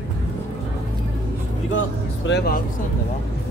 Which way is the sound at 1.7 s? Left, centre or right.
Left.